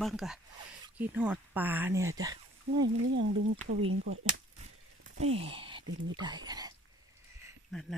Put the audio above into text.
บ้างกะ คิดฮอดปลาเนี่ยจ้ะ เฮ้ย มันยังดึงสวิงก่อน แหม ดึงไม่ได้กันนะ นั่น